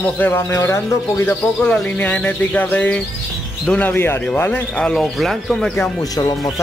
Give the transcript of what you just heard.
Cómo se va mejorando poquito a poco la línea genética de un aviario, ¿vale? A los blancos me quedan mucho, los